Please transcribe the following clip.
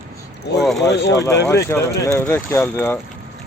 Oo, maşallah maşallah. Levrek geldi ya.